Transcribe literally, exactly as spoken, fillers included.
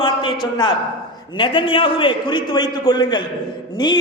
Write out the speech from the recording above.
வார்த்தையை சொன்னார், நெதன்யாகுவே குறித்து வைத்துக் கொள்ளுங்கள், நீ.